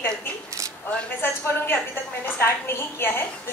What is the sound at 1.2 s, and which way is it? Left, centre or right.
A woman's voice, left.